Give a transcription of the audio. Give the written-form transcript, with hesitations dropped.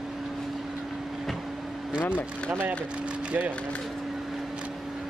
Imran भाई। इमरान भाई यहाँ पे। यो, यो, यहाँ पे।